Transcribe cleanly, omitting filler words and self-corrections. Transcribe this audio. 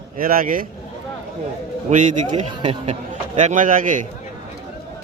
এর আগে ওই দিকে এক মাস আগে।